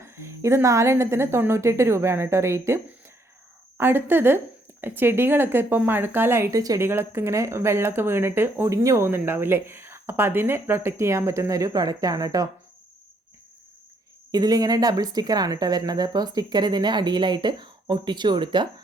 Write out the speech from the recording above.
ഇത് നാലെണ്ണത്തിന് 98 രൂപയാണ് കേട്ടോ റേറ്റ്. അടുത്തത് ചെടികളൊക്കെ ഇപ്പം മഴക്കാലമായിട്ട് ചെടികളൊക്കെ ഇങ്ങനെ വെള്ളമൊക്കെ വീണിട്ട് ഒടിഞ്ഞു പോകുന്നുണ്ടാവില്ലേ, അപ്പോൾ അതിനെ പ്രൊട്ടക്റ്റ് ചെയ്യാൻ പറ്റുന്ന ഒരു പ്രോഡക്റ്റാണ് കേട്ടോ. ഇതിലിങ്ങനെ ഡബിൾ സ്റ്റിക്കറാണ് കേട്ടോ വരുന്നത്. അപ്പോൾ സ്റ്റിക്കർ ഇതിന് അടിയിലായിട്ട് ഒട്ടിച്ചു കൊടുക്കുക.